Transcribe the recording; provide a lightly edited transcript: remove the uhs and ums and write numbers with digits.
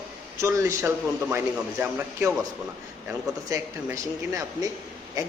40 সাল পর্যন্ত মাইনিং হবে, যে আমরা কেউ বাঁচবো না। এখন কথা হচ্ছে একটা মেশিন কিনে আপনি এক